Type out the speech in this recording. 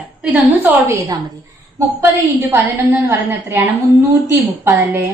ഇതൊന്ന് സോൾവ് ചെയ്താൽ മതി. 30 × 11 എന്ന് പറയുന്നത് എത്രയാണ്? 330 അല്ലേ?